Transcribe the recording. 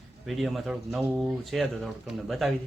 વિડીયોમાં થોડુંક નવું છે તો થોડુંક તમને બતાવી દઈએ.